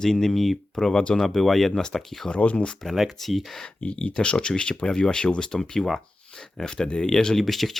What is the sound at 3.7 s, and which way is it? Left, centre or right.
Speech, left.